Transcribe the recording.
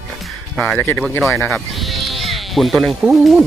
อยากเฮ็ดให้เบิ่งจักหน่อยนะครับ พุ้นตัวหนึ่ง พุ้น